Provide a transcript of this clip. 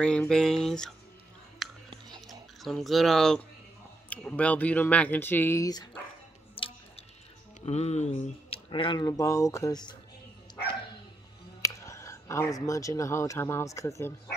Green beans, some good old Belvita mac and cheese. I got in the bowl because I was munching the whole time I was cooking.